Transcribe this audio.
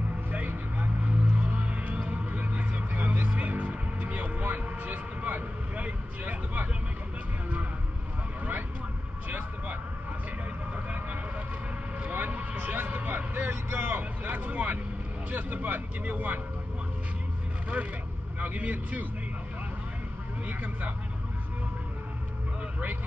We're gonna do something on this way. Give me a one, just the butt. Just the butt. All right? Just the butt. Okay. One, just the butt. There you go. That's one. Just the butt. Give me a one. Perfect. Now give me a two. Knee comes out. You're breaking.